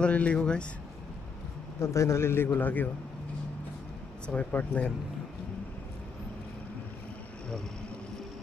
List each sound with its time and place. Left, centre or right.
0.0 s speech: left
1.8 s a man's voice: left
4.3 s speech: left